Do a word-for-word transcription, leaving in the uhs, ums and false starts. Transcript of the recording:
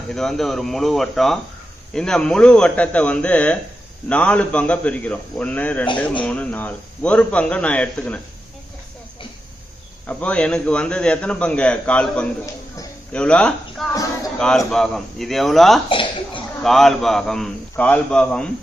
இது வந்து ஒரு முழு வட்டம். இந்த முழு வட்டத்தை வந்து நாலு பங்கா பிரிக்கிறோம். ஒன்று, ரெண்டு, மூணு, நாலு. ஒரு பங்கை நான் எடுத்துக்கினேன். அப்போ எனக்கு வந்தது எத்தனை பங்கு? கால் பங்கு. எவ்வளோ? கால் பாகம். இது எவ்வளோ? கால் பாகம். கால் பாகம்.